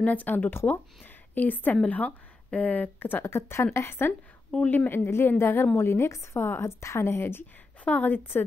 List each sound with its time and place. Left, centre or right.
0.0 s a woman's voice: left
7.8 s a woman's voice: left